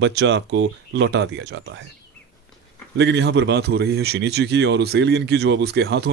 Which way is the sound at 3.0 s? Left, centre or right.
Right.